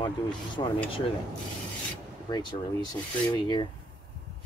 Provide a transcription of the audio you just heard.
Want to do is you just want to make sure that the brakes are releasing freely here.